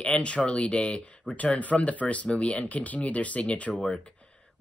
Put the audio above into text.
And Charlie Day returned from the first movie and continued their signature work.